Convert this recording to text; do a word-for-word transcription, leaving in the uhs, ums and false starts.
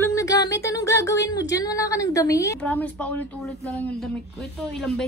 Walang nagamit. Anong gagawin mo dyan? Wala ka ng damit. Promise, paulit-ulit na lang yung damit ko. Ito, ilang beses.